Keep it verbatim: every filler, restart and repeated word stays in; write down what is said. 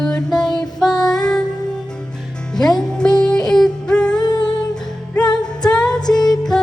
ในฝัน ยังมีอีกหรือ รักเธอที่เค